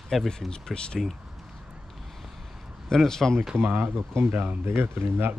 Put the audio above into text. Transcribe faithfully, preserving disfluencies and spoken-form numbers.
Everything's pristine. Then as family come out, they'll come down there, they're in that.